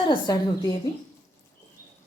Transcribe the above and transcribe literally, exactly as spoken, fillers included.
रस्सा ठेवते मी.